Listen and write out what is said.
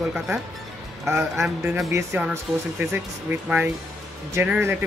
Kolkata. I'm doing a BSc Honors course in physics with my general elective.